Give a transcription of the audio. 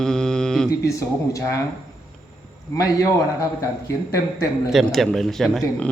อิติปิโสหูช้าง ไม่ย่อนะครับอาจารย์เขียนเต็มเต็มๆเลย เต็มเต็มเลยนะใช่ไหม เต็ม